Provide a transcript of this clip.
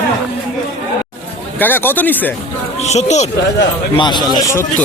কাকা কত নিছে? 70। মাশাআল্লাহ, 70।